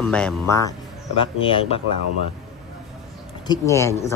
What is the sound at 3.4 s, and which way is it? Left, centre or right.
Speech, centre.